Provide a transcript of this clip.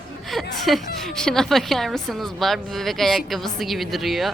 Şuna bakar mısınız? Barbie bebek ayakkabısı gibi duruyor.